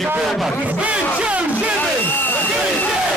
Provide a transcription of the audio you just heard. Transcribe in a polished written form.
Dziękuję bardzo. Zwyciężymy!